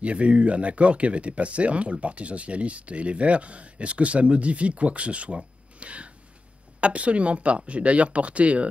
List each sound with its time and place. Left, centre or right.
0.0 s speech: right